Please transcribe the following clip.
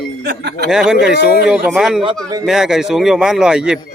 แม่เพิ่นก็สิสูงอยู่ประมาณ แม่ก็สิสูงอยู่ประมาณ 120